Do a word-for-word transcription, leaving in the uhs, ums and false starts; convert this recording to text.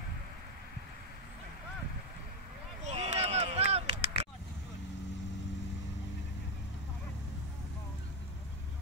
Bine, mă, bravo!